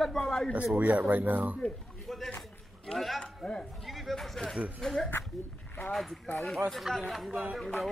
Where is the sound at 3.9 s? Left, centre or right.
Centre.